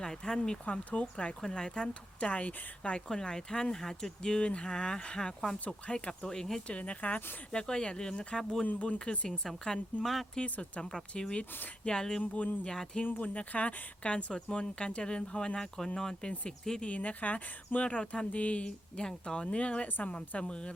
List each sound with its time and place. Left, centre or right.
0.0 s speech: centre
0.6 s speech: left
1.4 s speech: centre; by 3.0 s left
3.1 s speech: centre
6.7 s speech: left
7.5 s speech: centre
8.6 s speech: left
9.0 s speech: centre
10.3 s speech: centre
12.2 s speech: left
12.6 s speech: centre
13.1 s speech: left; by 16.3 s centre
16.8 s speech: left